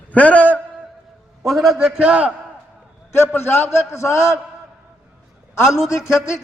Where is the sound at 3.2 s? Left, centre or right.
Left.